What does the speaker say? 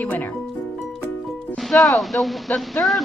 Winner. So the third